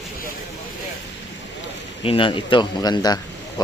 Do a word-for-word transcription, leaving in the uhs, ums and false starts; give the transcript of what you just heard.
Tingnan ito, maganda.